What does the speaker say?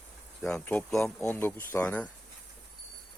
Yani toplam 19 tane.